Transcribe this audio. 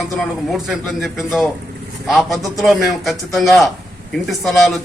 ప్రాంతంలో 3 సెంట్లు అని చెప్పిందో ఆ పద్ధతిలో మేము ఖచ్చితంగా ఇంటి స్థలాలు.